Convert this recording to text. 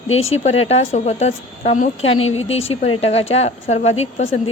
देशी पर्यटकासोबतच प्रामुख्याने विदेशी पर्यटकाच्या सर्वाधिक पसंती.